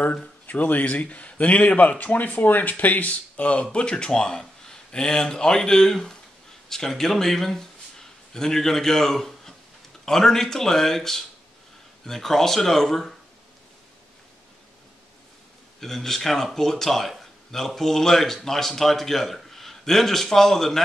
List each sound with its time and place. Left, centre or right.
0.5 s speech: left
3.7 s speech: left; by 13.1 s centre
15.8 s speech: centre